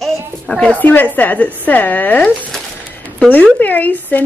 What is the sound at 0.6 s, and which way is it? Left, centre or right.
Speech, left.